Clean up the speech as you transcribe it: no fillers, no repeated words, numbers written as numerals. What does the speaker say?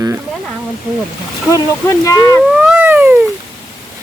แม่นางมันพูด ขึ้นลุกขึ้นย่า